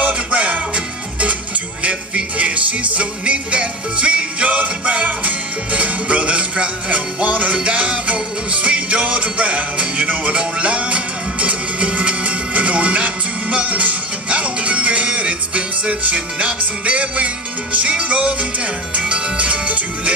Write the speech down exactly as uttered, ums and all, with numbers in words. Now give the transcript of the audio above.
Georgia Brown. Two left feet, yeah, she's so neat, that sweet Georgia Brown. Brothers cry, I wanna die for sweet Georgia Brown. You know I don't lie, no, not too much. I don't do it. It's been said she knocks 'em dead when she rolls in town. Two left.